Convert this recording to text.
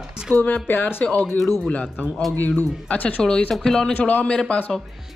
इसको मैं प्यार से ओगेड़ू बुलाता हूँ, ओगेड़ू। अच्छा छोड़ो ये सब खिलौने, छोड़ो, आओ मेरे पास आओ।